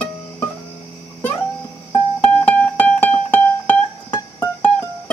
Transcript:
(no speech)